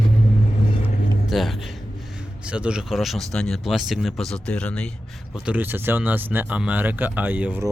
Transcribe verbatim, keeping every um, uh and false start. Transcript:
Так. Все в дуже хорошому стані, пластик не позатираний. Повторюся, це у нас не Америка, а Європа.